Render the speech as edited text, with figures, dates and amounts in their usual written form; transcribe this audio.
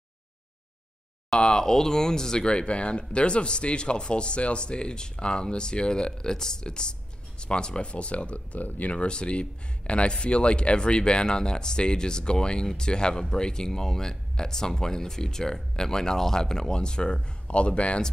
Old Wounds is a great band. There's a stage called Full Sail Stage this year that it's sponsored by Full Sail, the university, and I feel like every band on that stage is going to have a breaking moment at some point in the future. It might not all happen at once for all the bands.